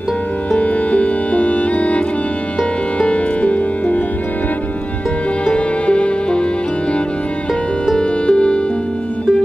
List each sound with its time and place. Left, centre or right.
0.5 s music: left
5.4 s music: left
8.3 s music: left